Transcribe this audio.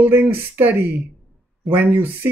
Holding steady when you see.